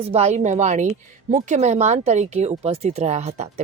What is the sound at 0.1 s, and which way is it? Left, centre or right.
Speech, right.